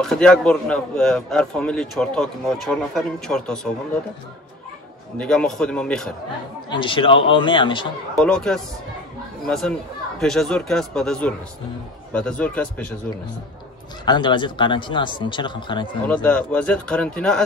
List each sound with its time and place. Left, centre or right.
0.0 s a man's voice: centre
5.1 s a man's voice: centre
6.7 s speech: centre
8.2 s a man's voice: centre
14.0 s speech: centre
16.1 s a man's voice: centre